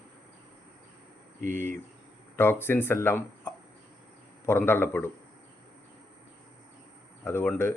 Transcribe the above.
ഈ ടോക്സിൻസ് എല്ലാം പുറന്തള്ളപ്പെടും. അതുകൊണ്ട്.